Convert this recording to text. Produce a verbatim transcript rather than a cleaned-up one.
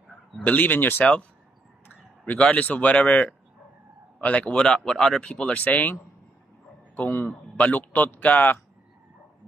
Believe in yourself, regardless of whatever or like what what other people are saying. Kung baluktot ka,